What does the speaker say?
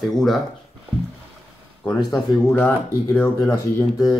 Figura, con esta figura, y creo que la siguiente